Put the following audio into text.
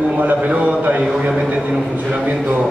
Más la pelota y obviamente tiene un funcionamiento.